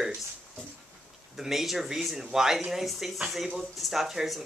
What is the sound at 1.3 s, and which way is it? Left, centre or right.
Speech, centre.